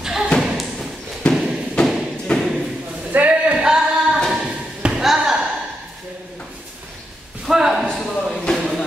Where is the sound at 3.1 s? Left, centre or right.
Right.